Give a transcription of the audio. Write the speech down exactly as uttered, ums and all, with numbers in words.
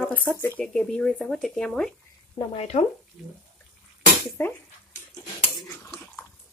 পাছত যেতিয়া গ্ৰেভি হৈ যাব, তেতিয়া মই নমাই থ'ম। দেখিছে।